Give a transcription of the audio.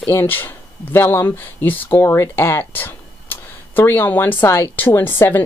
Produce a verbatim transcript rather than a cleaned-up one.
Inch vellum. You score it at three on one side, two and seven.